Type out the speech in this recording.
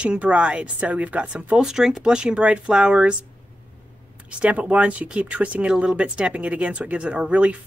Bride. So we've got some full strength Blushing Bride flowers. You stamp it once, you keep twisting it a little bit, stamping it again, so it gives it a really